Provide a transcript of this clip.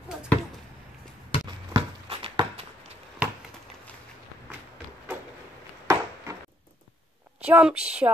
Let's go. Jump shot.